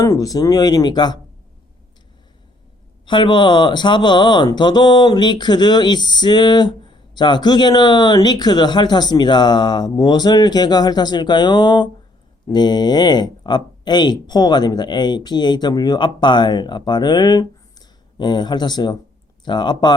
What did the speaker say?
무슨 요일입니까? 8번, 4번 The dog licked its. 자, 그 개는 licked 핥았습니다. 무엇을 개가 핥았을까요? 네, A, paw가 됩니다. A, P, A, W, 앞발을 예, 핥았어요. 자, 앞발.